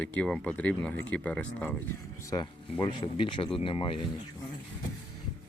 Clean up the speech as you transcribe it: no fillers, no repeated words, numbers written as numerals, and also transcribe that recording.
Які вам потрібно, які переставити. Все, більше тут немає нічого.